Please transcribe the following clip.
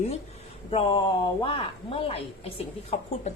รอว่าเมื่อไหร่ไอสิ่งที่เขาพูดมัน